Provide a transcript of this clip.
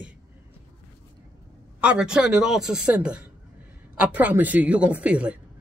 I return it all to sender. I promise you, you're going to feel it.